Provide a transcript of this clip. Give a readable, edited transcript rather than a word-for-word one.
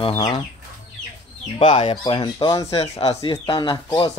Ajá. Vaya, pues entonces así están las cosas.